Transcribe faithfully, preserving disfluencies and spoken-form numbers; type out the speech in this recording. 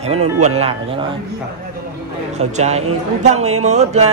ให้มันอ้วนๆลากอย่างน้อย เข้าใจพังไปหมดแล้ว